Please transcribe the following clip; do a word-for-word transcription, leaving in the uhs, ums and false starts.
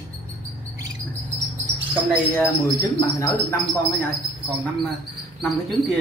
Trong đây mười trứng mà nở được năm con cả nhà, còn năm năm cái trứng kia.